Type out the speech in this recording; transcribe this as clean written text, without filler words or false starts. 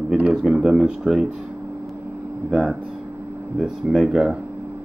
Video is going to demonstrate that this Mega